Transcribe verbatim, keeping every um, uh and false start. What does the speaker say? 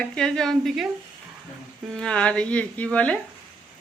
তাকিয়ে আছে আমার দিকে। আর ইয়ে কি বলে।